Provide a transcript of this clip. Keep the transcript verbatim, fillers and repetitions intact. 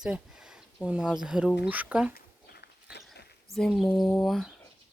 Це у нас грушка зимова.